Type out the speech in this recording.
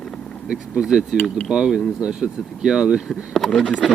Експозицію додав, я не знаю, що це таке, але вроді.